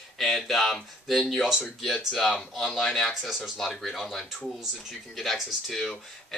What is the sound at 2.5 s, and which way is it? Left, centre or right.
Speech, centre.